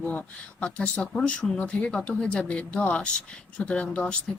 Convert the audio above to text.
অর্থাৎ তখন 0 থেকে কত হয়ে যাবে? 10। সুতরাং 10 থেকে।